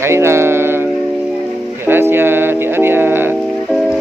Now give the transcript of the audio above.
Kaira, Dek Rasya, Dek Arya.